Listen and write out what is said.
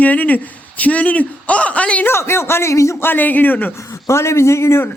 Chiellini. Chiellini. Aa, kale ne yapıyor? Kale bizim kaleye giriyordu. Kale bize giriyordu.